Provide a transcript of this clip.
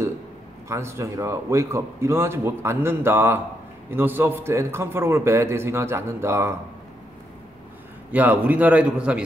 반수정이라 wake up 일어나지 못 않는다. In a soft and comfortable bed에서 일어나지 않는다. 야, 우리나라에도 그런 사람이.